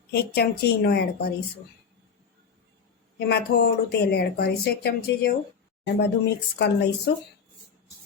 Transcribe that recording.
1 ચમચી ઈનો એડ કરીશું. એમાં થોડું તેલ એડ કરીશું, 1 ચમચી જેવું. બધું મિક્સ કરી લઈશું.